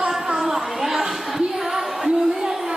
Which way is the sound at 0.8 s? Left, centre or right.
Centre.